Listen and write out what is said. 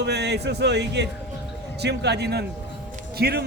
있어서 이게 지금까지는 기름.